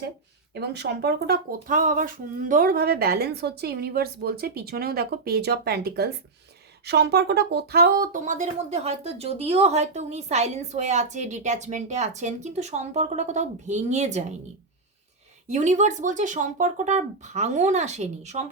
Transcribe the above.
এবং সম্পর্কটা কোথাও আবার সুন্দরভাবে ব্যালেন্স হচ্ছে, ইউনিভার্স বলছে। পিছনেও দেখো page of pentacles. সম্পর্কটা কোথাও তোমাদের মধ্যে হয়তো, যদিও হয়তো উনি সাইলেন্স হয়ে আছে, ডিট্যাচমেন্টে আছেন, কিন্তু সম্পর্কটা কোথাও ভেঙে যায়নি। ইউনিভার্স বলছে সম্পর্কটার ভাঙন আসেনি।